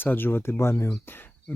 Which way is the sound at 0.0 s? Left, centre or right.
Left.